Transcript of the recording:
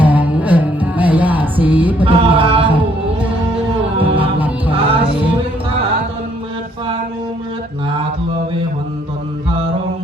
ขององค์แม่ย่าศรีปทุมมานะครับ กำลังรำถวาย สุรินทาตนมืดฟ้ามูมืดหนาทั่วเวหนตนทรง